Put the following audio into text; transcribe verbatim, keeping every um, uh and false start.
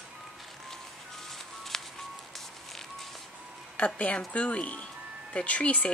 A Bambooee, the tree